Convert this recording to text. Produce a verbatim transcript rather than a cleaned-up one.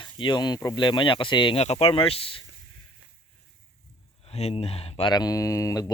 Yung problema niya kasi nga ka-farmers, ayun, parang nag